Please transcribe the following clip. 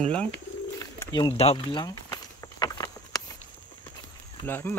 Lang, yung Dove lang. Wala.